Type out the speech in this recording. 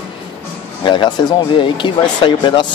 Já já vocês vão ver aí que vai sair o pedacinho.